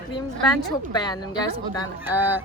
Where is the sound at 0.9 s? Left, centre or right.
Centre.